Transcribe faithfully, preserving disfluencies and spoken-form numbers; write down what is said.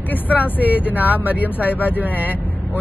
किस तरह से जनाब मरियम साहिबा जो हैं।